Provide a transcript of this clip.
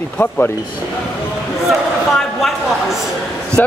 Puck Buddies. 7-5 White Walkers.